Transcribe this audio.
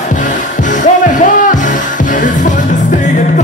Come fa?